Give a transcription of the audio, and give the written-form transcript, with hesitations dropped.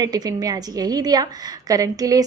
Tiffin में आज यही दिया करण के लिए।